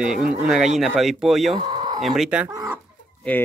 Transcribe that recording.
Una gallina pavipollo, hembrita.